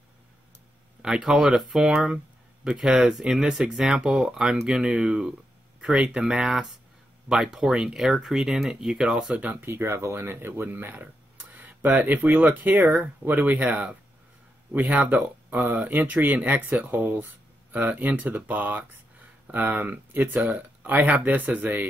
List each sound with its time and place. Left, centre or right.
1.0 s speech: centre
9.7 s speech: right
11.5 s a sound: right
12.3 s speech: right